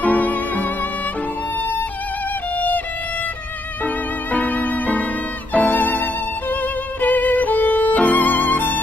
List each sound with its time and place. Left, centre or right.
0.0 s music: left
3.8 s music: left
5.7 s violin: left
7.9 s music: left